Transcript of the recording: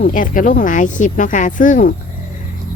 แอดก็ลงหลายคลิปเนาะค่ะ ซึ่ง